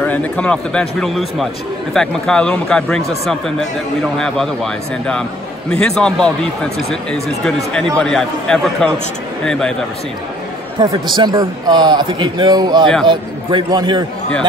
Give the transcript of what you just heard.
And coming off the bench, we don't lose much. In fact, Makhi, little Makhi brings us something that we don't have otherwise. And I mean, his on-ball defense is as good as anybody I've ever coached, anybody I've ever seen. Perfect December, I think 8-0. Great run here. Yeah.